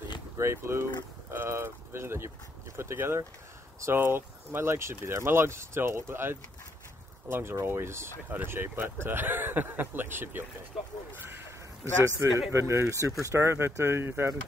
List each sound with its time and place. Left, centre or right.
0.4 s speech: right
11.8 s speech: right